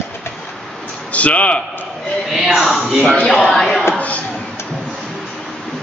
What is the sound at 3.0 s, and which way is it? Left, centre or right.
Speech, centre.